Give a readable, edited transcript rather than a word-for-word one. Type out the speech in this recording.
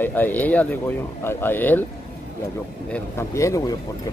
A ella, le digo yo, a él y a yo él también, le digo yo, porque.